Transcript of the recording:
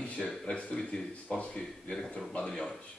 Njih će predstaviti sportski direktor Mladen Jović.